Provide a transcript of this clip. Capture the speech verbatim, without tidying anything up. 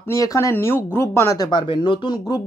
আপনি এখানে new group বানাতে পারবেন, নতুন গ্রুপ।